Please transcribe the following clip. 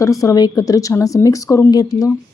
तर सर्व एकत्रित छान असं मिक्स करून घेतलं.